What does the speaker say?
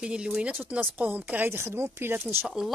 كاينين اللوينات وتناسقوهم كي غادي يخدموا بيلات ان شاء الله.